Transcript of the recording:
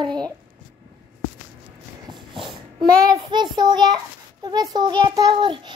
मैं फिर सो गया, तो मैं सो गया था और।